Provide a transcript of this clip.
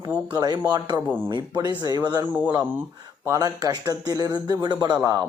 பூக்களை மாற்றவும். இப்படி செய்வதன் மூலம் பண கஷ்டத்திலிருந்து விடுபடலாம்.